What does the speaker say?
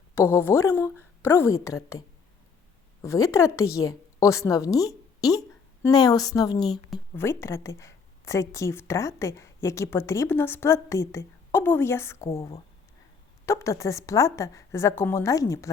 Поговоримо про витрати. Витрати є основні і неосновні. Витрати – це ті втрати, які потрібно сплатити обов'язково. Тобто це сплата за комунальні платежі.